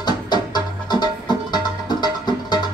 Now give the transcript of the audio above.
(no speech)